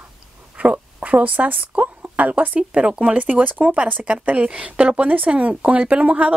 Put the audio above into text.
Rosasco, algo así, pero como les digo, es como para secarte, te lo pones con el pelo mojado.